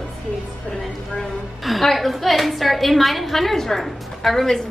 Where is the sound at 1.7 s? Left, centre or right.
Centre.